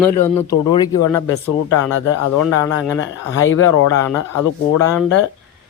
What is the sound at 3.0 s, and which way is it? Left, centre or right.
Speech, left.